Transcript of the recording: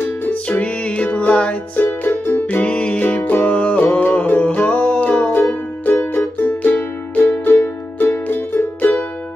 Street lights, people.